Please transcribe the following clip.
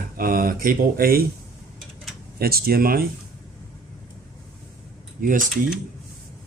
Cable A, HDMI, USB.